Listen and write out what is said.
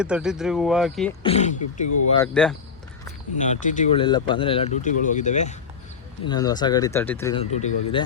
33ಗೂ ಹೂವು ಹಾಕಿ 50ಗೂ ಹೂವು ಹಾಕಿದೆ. ಇನ್ನು TTಗಳೆಲ್ಲಪ್ಪ ಅಂದರೆ ಎಲ್ಲ ಡ್ಯೂಟಿಗಳು ಹೋಗಿದ್ದಾವೆ. ಇನ್ನೊಂದು ಹೊಸ ಗಾಡಿ 33 ಡ್ಯೂಟಿಗೆ ಹೋಗಿದೆ.